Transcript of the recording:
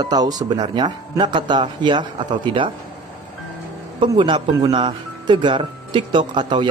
Tahu sebenarnya nak kata ya atau tidak. Pengguna-pengguna tegar TikTok atau.